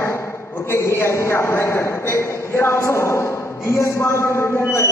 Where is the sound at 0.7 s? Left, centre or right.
Left.